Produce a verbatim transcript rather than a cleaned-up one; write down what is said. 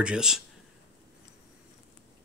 Gorgeous.